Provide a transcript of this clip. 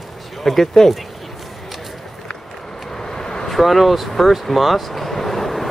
A good thing. Toronto's first mosque.